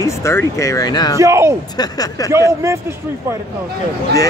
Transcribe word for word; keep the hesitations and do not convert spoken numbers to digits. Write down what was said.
He's thirty K right now. Yo! Yo, Mister Street Fighter comes Kevin. Yeah.